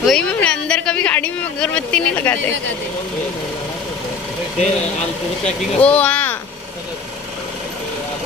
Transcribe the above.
वही मैं अंदर कभी गाड़ी में अगरबत्ती नहीं लगाते। वो हाँ।